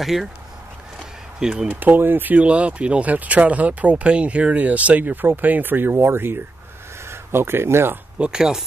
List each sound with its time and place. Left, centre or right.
0.0 s speech: centre
1.4 s speech: centre
1.7 s speech: right
8.2 s speech: centre